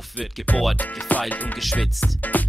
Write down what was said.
Wird gebohrt, gefeilt und geschwitzt.